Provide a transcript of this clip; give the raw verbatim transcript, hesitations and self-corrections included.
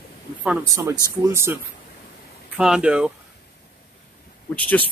In front of some exclusive condo, which just